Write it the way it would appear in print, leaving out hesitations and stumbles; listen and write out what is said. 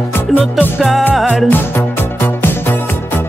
no tocar.